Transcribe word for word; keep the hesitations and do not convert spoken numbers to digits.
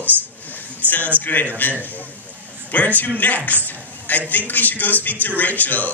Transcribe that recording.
Sounds great, I'm in. Where to next? I think we should go speak to Rachel.